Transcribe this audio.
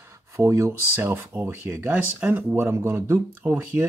for yourself over here, guys. And what I'm gonna do over here